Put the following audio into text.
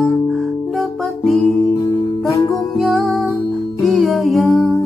Dapat ditanggungnya biaya.